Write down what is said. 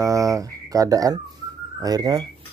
Keadaan akhirnya.